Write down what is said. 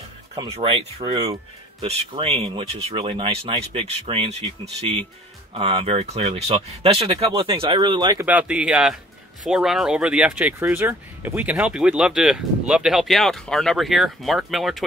Comes right through the screen, which is really nice. Nice big screen so you can see very clearly. So that's just a couple of things I really like about the 4Runner over the FJ Cruiser. If we can help you, we'd love to help you out. Our number here, Mark Miller.